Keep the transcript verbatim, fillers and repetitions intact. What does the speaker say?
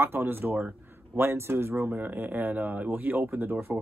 Knocked on his door, went into his room, and, and uh, well, he opened the door for